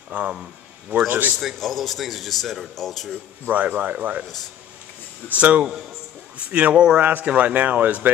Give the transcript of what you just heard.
We're just All those things you just said are all true. Right. Yes. So, you know, what we're asking right now is